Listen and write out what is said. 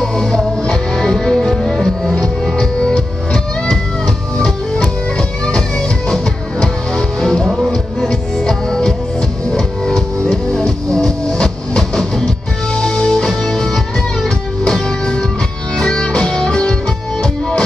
But in the end, the loneliness, I guess you better.